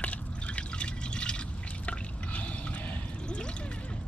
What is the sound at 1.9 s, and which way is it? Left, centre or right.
Drip, left.